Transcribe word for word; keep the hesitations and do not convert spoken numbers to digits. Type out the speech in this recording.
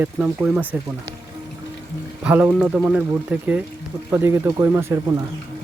Vietnam কই মাছের পোনা। ভালো উন্নত মানের বুট থেকে উৎপাদিত কই মাছের পোনা।